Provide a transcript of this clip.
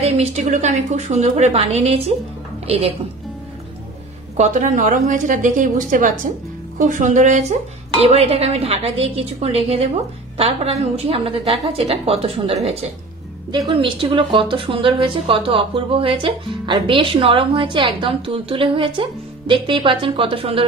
এই মিষ্টিগুলোকে আমি খুব সুন্দর করে বানিয়ে নিয়েছি। এই দেখুন কতটা নরম হয়েছে, এটা দেখেই বুঝতে পারছেন, খুব সুন্দর হয়েছে। এবার এটাকে আমি ঢাকা দিয়ে কিছুক্ষণ রেখে দেবো, তারপর আমি উঠিয়ে আপনাদের দেখাচ্ছি এটা কত সুন্দর হয়েছে। দেখুন মিষ্টিগুলো কত সুন্দর হয়েছে, কত অপূর্ব হয়েছে, আর বেশ নরম হয়েছে, একদম তুলতুলে হয়েছে। দেখতেই পাচ্ছেন কত সুন্দর।